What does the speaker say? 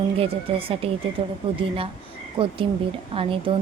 घ्यायचं. त्यासाठी इथे थोडं पुदिना, कोथिंबीर आणि 2.